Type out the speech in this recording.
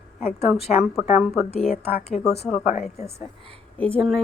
একদম শ্যাম্পু ট্যাম্পু দিয়ে তাকে গোসল করাইতেছে। এই জন্যই।